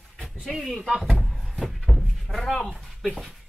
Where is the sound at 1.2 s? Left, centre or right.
Centre.